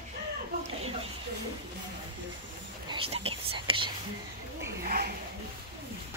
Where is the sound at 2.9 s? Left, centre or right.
Centre.